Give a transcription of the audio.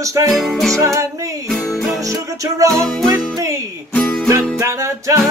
Stand beside me, no sugar to run with me. Da da da da.